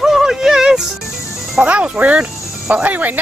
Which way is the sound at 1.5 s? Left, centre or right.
Right.